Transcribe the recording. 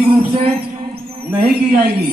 रूप से नहीं की जाएगी।